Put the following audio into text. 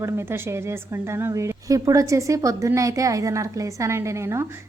కూడా మీతో షేర్ చేసుకుంటాను. వీడియో ఇప్పుడు వచ్చేసి పొద్దున్నే అయితే 5:30కు లేసానండి నేను.